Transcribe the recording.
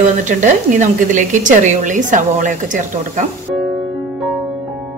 വന്നിട്ടുണ്ട്. ഇനി നമുക്കിതിലേക്ക് ചെറിയുള്ളി സവോളയൊക്കെ ചേർത്ത് കൊടുക്കാം.